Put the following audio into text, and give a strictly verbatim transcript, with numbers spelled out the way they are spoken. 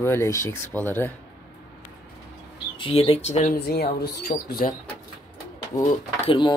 Böyle eşek sıpaları. Şu yedekçilerimizin yavrusu çok güzel. Bu kırma.